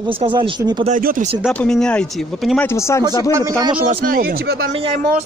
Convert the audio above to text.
Вы сказали, что не подойдет, вы всегда поменяете. Вы понимаете, вы сами забыли, потому что вас много. Я тебе поменяй.